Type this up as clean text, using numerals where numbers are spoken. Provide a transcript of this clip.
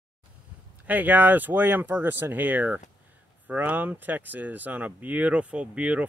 Hey guys, William Ferguson here from Texas on a beautiful, beautiful